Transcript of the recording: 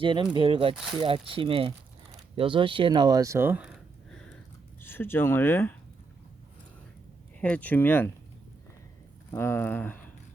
이제는 매일같이 아침에 6시에 나와서 수정을 해주면.